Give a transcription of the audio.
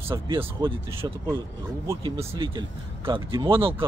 В Совбез ходит еще такой глубокий мыслитель, как Димон.